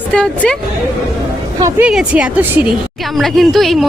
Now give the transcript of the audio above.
হচ্ছে, হাঁপিয়ে গেছি এত সিঁড়ি। আমরা কিন্তু এই।